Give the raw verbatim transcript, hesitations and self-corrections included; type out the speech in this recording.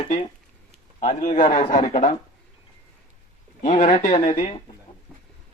ఆంజనేయులు గారు వేశారు ఇక్కడ. ఈ వెరైటీ అనేది.